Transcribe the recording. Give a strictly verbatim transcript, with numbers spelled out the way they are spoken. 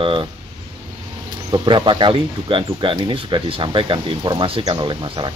Beberapa kali dugaan-dugaan ini sudah disampaikan, diinformasikan oleh masyarakat.